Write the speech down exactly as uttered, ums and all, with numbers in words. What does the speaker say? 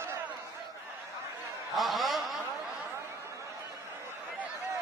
हाँ हाँ।